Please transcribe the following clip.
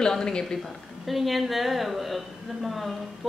வந்து நீங்க எப்படி பார்க்குறீங்க? இல்லைங்க, இந்த.